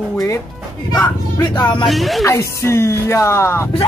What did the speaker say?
Duit. Ah, pelit amat. Ai sia. Bisa.